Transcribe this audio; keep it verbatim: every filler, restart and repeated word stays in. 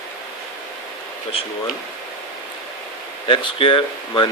Question one, x square minus.